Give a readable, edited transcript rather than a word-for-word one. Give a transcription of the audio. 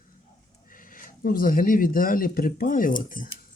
Ну, взагалі, в ідеалі припаювати.